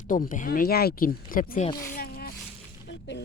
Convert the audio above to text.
ต้มไปให้แม่ยายกินแซ่บๆ มันเป็น